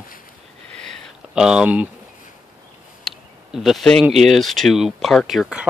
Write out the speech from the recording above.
The thing is to park your car.